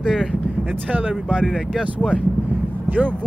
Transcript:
There and tell everybody that guess what? Your